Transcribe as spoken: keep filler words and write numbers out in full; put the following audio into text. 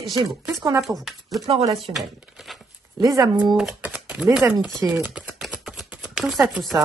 Gémeaux, qu'est-ce qu'on a pour vous? Le plan relationnel, les amours, les amitiés, tout ça, tout ça.